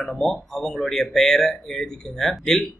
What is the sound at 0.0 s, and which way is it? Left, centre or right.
Speech, centre.